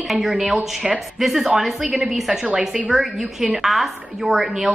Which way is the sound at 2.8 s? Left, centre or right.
Centre.